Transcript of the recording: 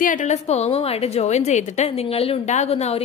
ആയിട്ടുള്ള സ്പേമുമായിട്ട് ജോയിൻ ചെയ്തിട്ട് നിങ്ങളിൽ ഉണ്ടാകുന്ന ഒരു